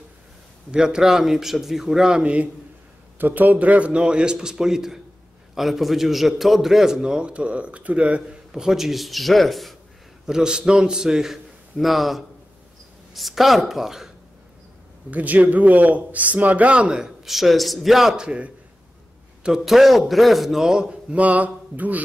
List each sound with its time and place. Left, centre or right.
0.7 s a man's voice: centre
3.2 s a man's voice: right; by 9.8 s centre
10.2 s a man's voice: centre
15.0 s speech: right
16.9 s speech: centre
18.1 s a man's voice: centre
19.6 s speech: centre
21.1 s speech: right